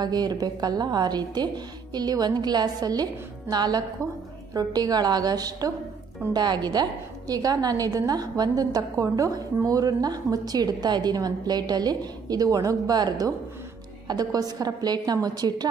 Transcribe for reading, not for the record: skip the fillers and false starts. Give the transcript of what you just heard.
ಹಾಗೆ ಇರಬೇಕಲ್ಲ, ಆ ರೀತಿ. ಇಲ್ಲಿ ಒಂದು ಗ್ಲಾಸಲ್ಲಿ 4 ರೊಟ್ಟಿಗಳಾಗಷ್ಟು ಉಂಡೆ ಆಗಿದೆ. ಈಗ ನಾನು ಇದನ್ನು ಒಂದನ್ನು ತಕ್ಕೊಂಡು ಮೂರನ್ನು ಮುಚ್ಚಿ ಇಡ್ತಾ ಇದ್ದೀನಿ ಒಂದು ಪ್ಲೇಟಲ್ಲಿ. ಇದು ಒಣಗಬಾರ್ದು, ಅದಕ್ಕೋಸ್ಕರ ಪ್ಲೇಟ್ನ ಮುಚ್ಚಿಟ್ರೆ.